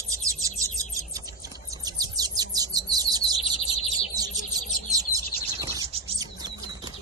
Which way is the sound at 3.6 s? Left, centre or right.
Left.